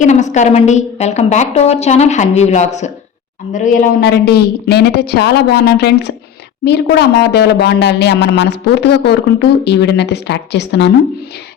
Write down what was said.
నమస్కారం అండి. Welcome back to our channel Hanvi vlogs. అందరూ ఎలా ఉన్నారండి? నేనైతే చాలా బాగున్నాను ఫ్రెండ్స్. మీరు కూడా అమ్మవారి దేవులు బాగుండాలని అమ్మను మనస్ఫూర్తిగా కోరుకుంటూ ఈ వీడియోని అయితే స్టార్ట్ చేస్తున్నాను.